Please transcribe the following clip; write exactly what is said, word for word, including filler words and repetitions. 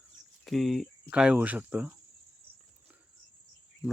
की काय होऊ शकतं.